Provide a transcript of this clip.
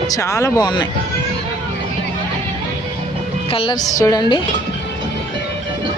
చాలా బాగున్నాయి కలర్స్ చూడండి.